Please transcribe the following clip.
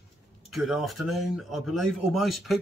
Good afternoon, I believe. Almost.